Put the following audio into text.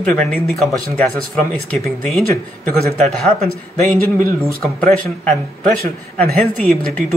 Preventing the combustion gases from escaping the engine, because if that happens, the engine will lose compression and pressure and hence the ability to